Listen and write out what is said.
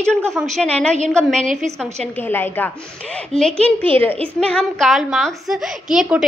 जो उनका फंक्शन है ना, ये उनका मैनिफिस फंक्शन कहलाएगा। लेकिन फिर इसमें हम कार्ल मार्क्स की एक।